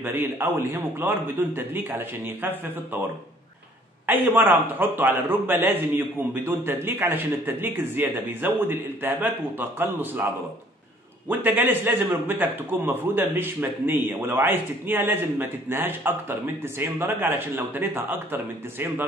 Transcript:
الهيبارين أو الهيموكلار بدون تدليك علشان يخفف التورم. اي مرهم تحطه على الركبة لازم يكون بدون تدليك علشان التدليك الزيادة بيزود الالتهابات وتقلص العضلات. وانت جالس لازم ركبتك تكون مفروده مش متنيه، ولو عايز تتنيها لازم ما تتنيهاش أكتر من 90 درجه، علشان لو تنيتها أكتر من 90 درجه.